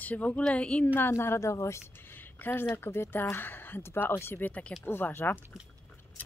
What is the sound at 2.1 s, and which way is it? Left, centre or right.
Speech, left.